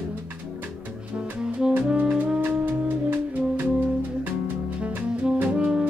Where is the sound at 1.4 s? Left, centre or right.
Centre.